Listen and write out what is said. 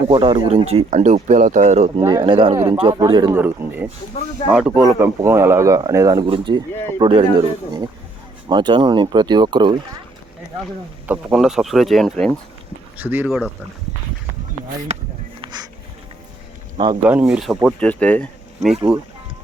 కొటారు గురించి, అంటే ఉప్పు ఎలా తయారవుతుంది అనే దాని గురించి అప్లోడ్ చేయడం జరుగుతుంది. నాటుకోళ్ళ పెంపకం ఎలాగా అనే దాని గురించి అప్లోడ్ చేయడం జరుగుతుంది. మన ఛానల్ని ప్రతి ఒక్కరూ తప్పకుండా సబ్స్క్రైబ్ చేయండి ఫ్రెండ్స్. సుధీర్ కూడా వస్తాడు. నాకు కానీ మీరు సపోర్ట్ చేస్తే మీకు.